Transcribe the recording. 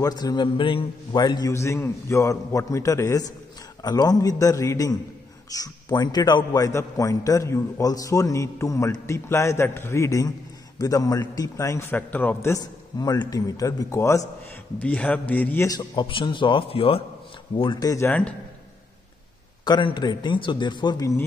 Worth remembering while using your wattmeter is, along with the reading pointed out by the pointer, you also need to multiply that reading with a multiplying factor of this multimeter, because we have various options of your voltage and current rating. So therefore we